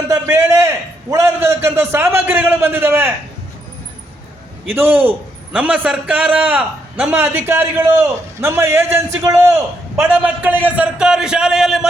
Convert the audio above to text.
ಬೇಳೆ, ಉಳತಕ್ಕಂಥ ಸಾಮಗ್ರಿಗಳು ಬಂದಿದ್ದಾವೆ. ಇದು ನಮ್ಮ ಸರ್ಕಾರ, ನಮ್ಮ ಅಧಿಕಾರಿಗಳು, ನಮ್ಮ ಏಜೆನ್ಸಿಗಳು ಬಡ ಮಕ್ಕಳಿಗೆ ಸರ್ಕಾರಿ ಶಾಲೆಯಲ್ಲಿ.